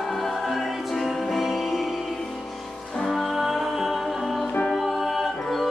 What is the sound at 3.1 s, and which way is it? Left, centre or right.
Music, centre.